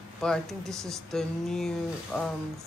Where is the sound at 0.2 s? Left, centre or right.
Centre.